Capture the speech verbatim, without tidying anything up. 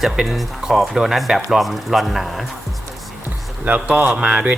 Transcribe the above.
จะเป็นขอบโดนัทแบบรอนรอนหนา แล้วก็มาด้วย